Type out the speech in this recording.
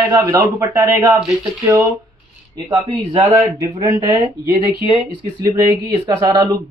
रहेगा, विदाउट दुपट्टा रहेगा, आप देख सकते हो। ये काफी ज्यादा डिफरेंट है। ये देखिए इसकी स्लिप रहेगी, इसका सारा लुक।